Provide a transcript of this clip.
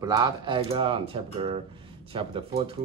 Blood agar on chapter 4 2.